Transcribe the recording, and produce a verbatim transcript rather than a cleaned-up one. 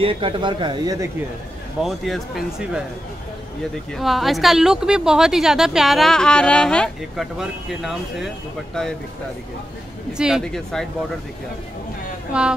ये कटवर्क है, ये देखिए बहुत ही एक्सपेंसिव है। ये देखिए वाह, इसका लुक भी बहुत ही ज्यादा प्यारा आ रहा है। ये कटवर्क के नाम से दुपट्टा ये बिकता है। देखिए जी, देखिए साइड बॉर्डर देखिए आप। वाह।